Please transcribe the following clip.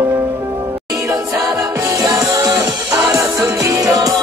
이런 사람이야. 알아서.